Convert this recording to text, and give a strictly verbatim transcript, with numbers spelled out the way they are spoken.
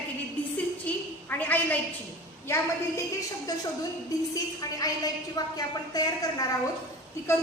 केली धिस इजची आणि आय लाईकची. यामधील देखील शब्द शोधून this is आणि आय लाईकची वाक्य आपण तयार करणार आहोत. ती करू.